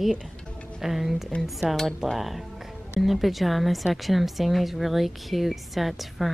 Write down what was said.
And in solid black. In the pajama section, I'm seeing these really cute sets from